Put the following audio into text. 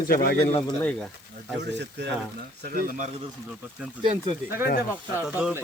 त्यांच्या बागेला पण नाही का? जेवढे शेतकरी आहेत ना, सगळ्यांना मार्गदर्शन जवळपास त्यांचं. त्यांचं ते. आता जवळपास.